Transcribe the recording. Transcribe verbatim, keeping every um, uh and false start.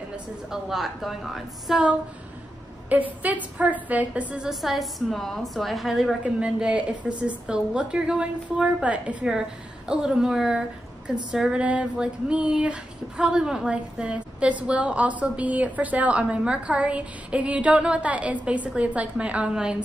And this is a lot going on. So it fits perfect. This is a size small, so I highly recommend it if this is the look you're going for. But if you're a little more conservative like me, you probably won't like this. This will also be for sale on my Mercari. If you don't know what that is, basically it's like my online